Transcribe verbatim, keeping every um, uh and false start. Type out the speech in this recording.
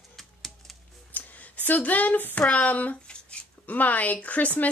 So then from my Christmas